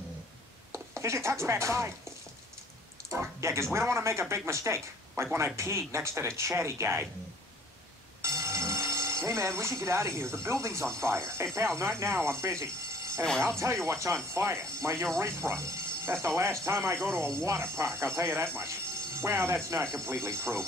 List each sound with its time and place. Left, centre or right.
0.7 s speech: right
3.1 s speech: right
8.2 s a sound: right
10.8 s speech: right